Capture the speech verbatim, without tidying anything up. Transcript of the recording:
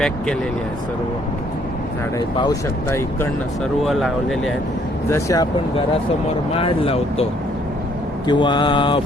Pack केलेली आहे सर्व झाडे. पाहू शकता, इकडनं सर्व लावलेले आहेत. जसे आपण घरासमोर माड लावतो किंवा.